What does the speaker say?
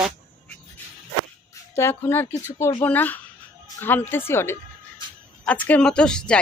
তো এখন আর কিছু করব না, ঘামতেছি অনেক। আজকের মতো যাই।